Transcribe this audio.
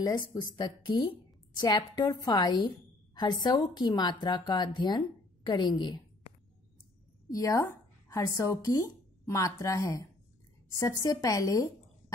पुस्तक की चैप्टर 5 ह्रस्व की मात्रा का अध्ययन करेंगे। यह ह्रस्व की मात्रा है। सबसे पहले।